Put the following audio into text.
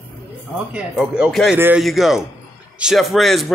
Okay. Okay, there you go. Chef Red's.